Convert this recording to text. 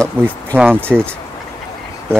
We've planted.